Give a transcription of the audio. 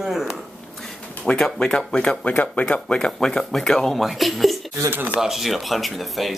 Wake up, wake up, wake up, wake up, wake up, wake up, wake up, wake up. Oh my goodness. She's gonna turn this off, she's gonna punch me in the face.